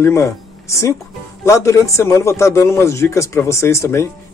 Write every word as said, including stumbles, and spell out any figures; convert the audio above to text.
Lima cinco. Lá durante a semana eu vou estar dando umas dicas para vocês também.